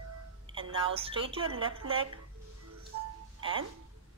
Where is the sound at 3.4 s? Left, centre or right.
Centre.